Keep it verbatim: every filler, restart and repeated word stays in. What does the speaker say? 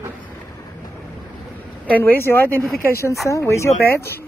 And where's your identification, sir? Where's your badge?